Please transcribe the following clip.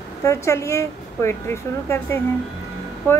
तो चलिए पोइट्री शुरू करते हैं।